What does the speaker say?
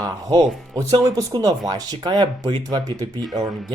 Го! У цьому випуску на вас чекає битва P2P Earn.